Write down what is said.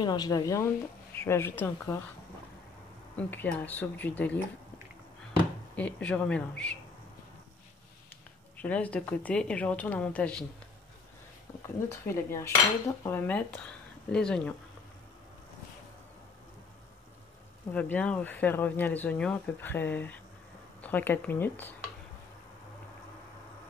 Mélanger la viande, je vais ajouter encore une cuillère à soupe d'huile d'olive et je remélange. Je laisse de côté et je retourne à mon tagine. Donc notre huile est bien chaude, on va mettre les oignons. On va bien faire revenir les oignons à peu près 3-4 minutes.